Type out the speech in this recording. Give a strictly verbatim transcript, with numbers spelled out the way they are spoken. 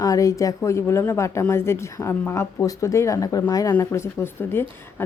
আর এই দেখো, ওই যে বললাম না বাটা মাছ দিয়ে, আর মা পোস্ত দিয়েই রান্না করে, মাই রান্না করেছে পোস্ত দিয়ে। আর।